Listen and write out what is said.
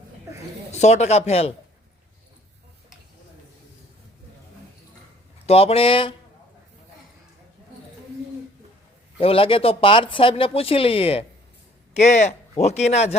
100% fail. તો આપણે એવું લાગે તો પાર્થ સાહેબને પૂછી લઈએ કે હોકીના.